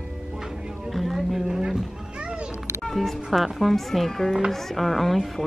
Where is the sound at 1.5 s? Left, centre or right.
Centre.